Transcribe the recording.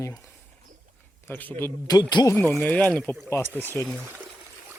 Так що до Дубно нереально попасти сьогодні.